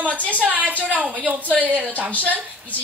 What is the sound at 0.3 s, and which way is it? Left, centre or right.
A child's voice, right.